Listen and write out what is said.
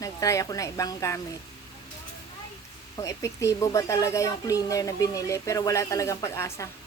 Nag-try ako ng ibang gamit. Kung epektibo ba talaga yung cleaner na binili, pero wala talagang pag-asa.